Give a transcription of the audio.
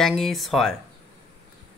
ট্যাঙি 6।